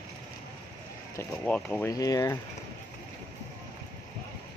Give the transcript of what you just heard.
Take a walk over here.